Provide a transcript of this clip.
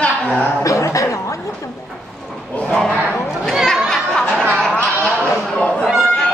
Dạ. Nhỏ nhất trong.